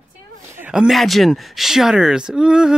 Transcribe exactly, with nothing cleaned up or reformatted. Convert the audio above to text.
Imagine shutters. Ooh.